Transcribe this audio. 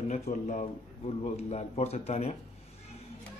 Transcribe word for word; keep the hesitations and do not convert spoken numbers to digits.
ولا ولا ال port الثانية.